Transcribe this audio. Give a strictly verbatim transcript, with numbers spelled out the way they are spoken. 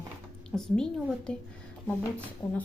Змінювати, мабуть, у